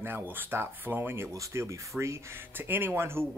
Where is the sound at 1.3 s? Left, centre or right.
Right.